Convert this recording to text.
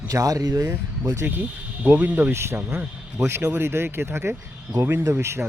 যার হৃদয়ে বলছে কি গোবিন্দ বিশ্রাম। হ্যাঁ, বৈষ্ণব হৃদয়ে কে থাকে? গোবিন্দ বিশ্রাম।